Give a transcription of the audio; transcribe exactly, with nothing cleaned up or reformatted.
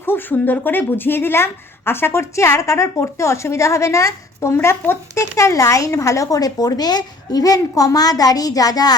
খুব সুন্দর করে বুঝিয়ে দিলাম। আশা করছি আর কারোর পড়তে অসুবিধা হবে না। তোমরা প্রত্যেকটা লাইন ভালো করে পড়বে, ইভেন কমা দাড়ি যা যা।